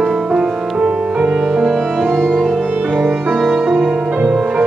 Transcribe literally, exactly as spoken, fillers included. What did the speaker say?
(no speech)